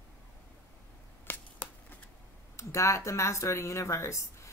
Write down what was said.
God, the master of the universe.